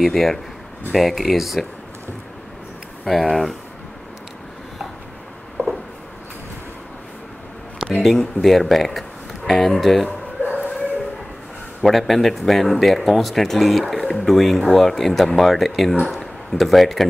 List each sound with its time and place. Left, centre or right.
0.0 s speech: centre
3.1 s speech: centre
5.6 s a sound: right
8.0 s speech: centre
10.4 s bow-wow: left
11.8 s speech: centre